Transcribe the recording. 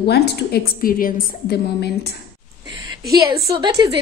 Want to experience the moment. Yes, so that is it.